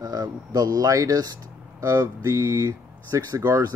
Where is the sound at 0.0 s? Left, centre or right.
Right.